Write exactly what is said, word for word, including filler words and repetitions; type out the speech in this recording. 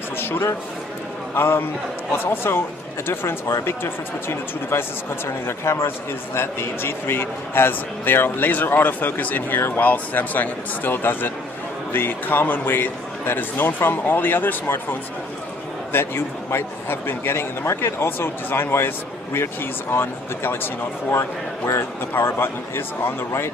Shooter. Um, what's also a difference, or a big difference between the two devices concerning their cameras, is that the G three has their laser autofocus in here, while Samsung still does it the common way that is known from all the other smartphones that you might have been getting in the market. Also, design-wise, rear keys on the Galaxy Note four, where the power button is on the right.